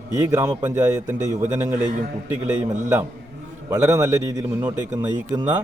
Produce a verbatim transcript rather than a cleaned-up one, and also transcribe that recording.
ഈ ഗ്രാമപഞ്ചായത്തിന്റെ യുവജനങ്ങളെയും കുട്ടികളെയും എല്ലാം വളരെ നല്ല രീതിയിൽ മുന്നോട്ടേക്ക് നയിക്കുന്ന.